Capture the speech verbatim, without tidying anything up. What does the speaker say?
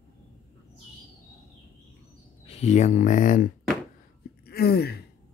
Young man.